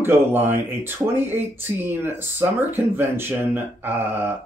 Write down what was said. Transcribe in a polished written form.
Line, a 2018 summer convention.